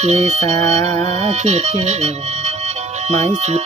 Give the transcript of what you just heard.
เกศาเกศแก้ว ไม้สี